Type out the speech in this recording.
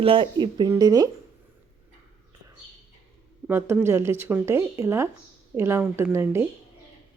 ఇలా ఈ పిండిని మొత్తం జల్లించుకుంటే ఇలా ఉంటుందండి.